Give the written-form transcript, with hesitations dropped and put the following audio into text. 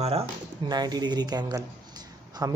हमारा 90 डिग्री का एंगल। हम।